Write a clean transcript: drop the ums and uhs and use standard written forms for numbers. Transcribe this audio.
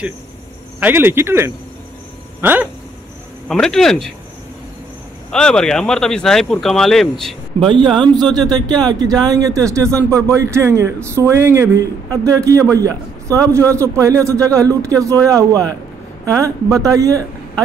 आ गेलै की ट्रेन? हाँ, हमरे ट्रेन छै। अरे बढ़िया, हमर तऽ अभी साहेबपुर कमाले में छै। भैया हम सोचे थे क्या कि जाएंगे तो स्टेशन पर बैठेंगे, सोएंगे भी। अब देखिए भैया सब जो है सो पहले से जगह लूट के सोया हुआ है। हैं बताइए।